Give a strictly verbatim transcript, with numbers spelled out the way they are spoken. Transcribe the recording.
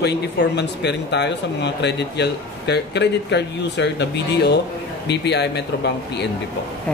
twenty-four months pa rin tayo sa mga credit credit card user na B D O, B P I, Metrobank, P N B po.